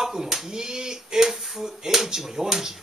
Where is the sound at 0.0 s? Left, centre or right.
Centre.